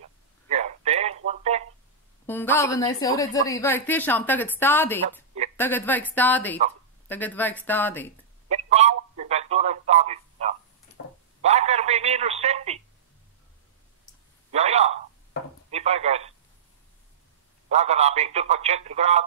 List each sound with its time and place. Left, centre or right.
0.5 s a sound: centre
2.2 s a woman's voice: centre
8.5 s telephone: centre
14.5 s a sound: centre
15.7 s telephone: centre
17.6 s a man's voice: centre